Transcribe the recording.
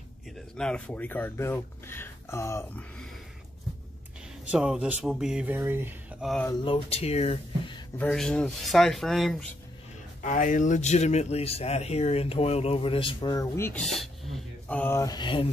It is not a 40 card build. So this will be a very low tier version of Psyframes. I legitimately sat here and toiled over this for weeks, and